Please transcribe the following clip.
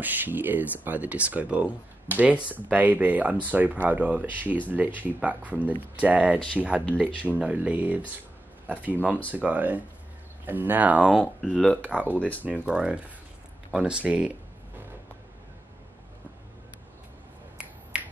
She is by the disco ball. This baby, I'm so proud of. She is literally back from the dead. She had literally no leaves a few months ago. And now, look at all this new growth. Honestly.